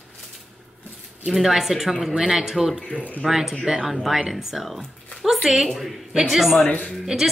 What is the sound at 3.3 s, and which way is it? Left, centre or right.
Speech, centre.